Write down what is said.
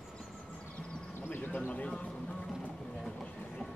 Non mais je vais pas demander.